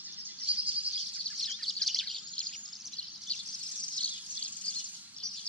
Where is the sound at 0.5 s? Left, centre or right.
Right.